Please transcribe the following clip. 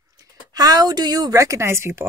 How do you recognize people?